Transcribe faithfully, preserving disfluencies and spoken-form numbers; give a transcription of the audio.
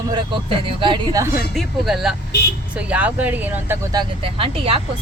ಬರಕ್ ಹೋಗ್ತಾ ಇದೀವಿ ಗಾಡಿನ, ದೀಪುಗಲ್ಲ. ಸೊ ಯಾವ ಗಾಡಿ ಏನು ಅಂತ ಗೊತ್ತಾಗುತ್ತೆ. ಆಂಟಿ, ಯಾಕೆ ಹೊಸ?